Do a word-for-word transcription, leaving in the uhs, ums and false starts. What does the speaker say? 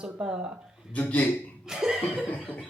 ಸ್ವಲ್ಪ. ಜುಗ್ಗಿ.